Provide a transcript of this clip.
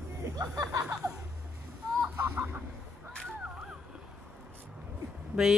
But